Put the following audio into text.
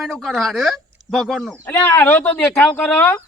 કરો હારે ભગવાનનું. એટલે આરો તો દેખાવ કરો.